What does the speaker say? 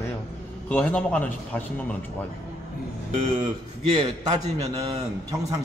해요. 그거 해 넘어가는 다 심으면 좋아요. 그게 따지면은 평상.